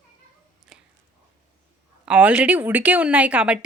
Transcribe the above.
Already ఉడికే ఉన్నాయి కాబట్టి.